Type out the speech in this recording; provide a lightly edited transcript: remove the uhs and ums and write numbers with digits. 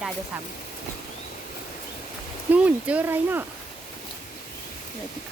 ได้ด้วยซ้ำ นู่นเจออะไรน่ะ อะไรติด